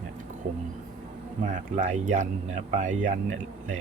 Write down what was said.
คม มากลายยันนะปลายยันเนี่ยแหล